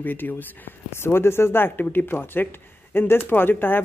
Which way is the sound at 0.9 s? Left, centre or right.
Left.